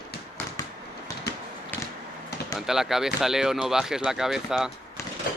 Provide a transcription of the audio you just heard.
Levanta la cabeza, Leo, no bajes la cabeza.